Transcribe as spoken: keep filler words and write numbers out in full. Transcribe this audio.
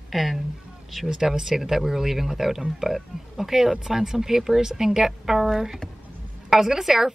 And she was devastated that we were leaving without him, but okay, let's sign some papers and get our, I was gonna say our